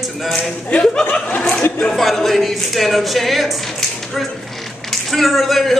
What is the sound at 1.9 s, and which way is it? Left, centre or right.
Speech, centre.